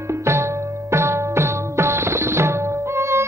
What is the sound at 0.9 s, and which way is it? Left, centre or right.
Music, right.